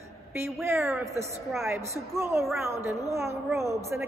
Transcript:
Beware of the scribes who go around in long robes and